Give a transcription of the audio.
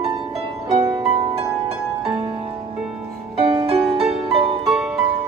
(no speech)